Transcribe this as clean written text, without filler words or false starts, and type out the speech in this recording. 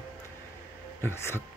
なんかサッ